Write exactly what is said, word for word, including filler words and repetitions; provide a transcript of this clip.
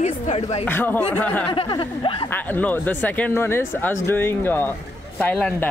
His third wife. Uh, no, the second one is us doing uh, Thailand.